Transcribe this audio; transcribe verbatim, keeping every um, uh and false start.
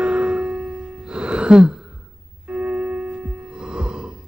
(no speech)